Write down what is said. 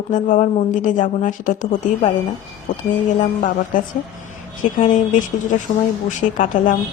লোকনাথ বাবার মন্দিরে যাব না সেটা তো হতেই পারে না। প্রথমেই গেলাম বাবার কাছে, সেখানে বেশ কিছুটা সময় বসে কাটালাম।